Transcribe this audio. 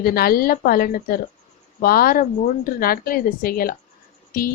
இது நல்ல பலனை தரும். வாரம் 3 நாட்கள் இதை செய்யலாம்.